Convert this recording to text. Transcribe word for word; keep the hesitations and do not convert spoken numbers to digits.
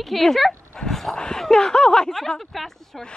Canter? No, I, I was the fastest horse.